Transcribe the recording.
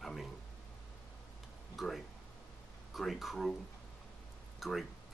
I mean, great, great crew, great.